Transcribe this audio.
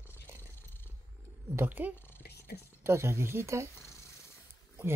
¿Dos qué? Orejitas. Dos orejitas.